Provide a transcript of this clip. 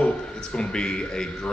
It's going to be a